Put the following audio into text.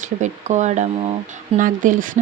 పెట్టుకోవడము, నాకు తెలిసిన.